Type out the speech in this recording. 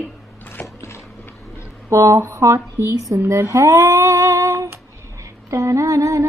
बहुत ही सुंदर है।